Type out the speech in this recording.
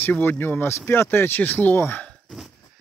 Сегодня у нас 5 число.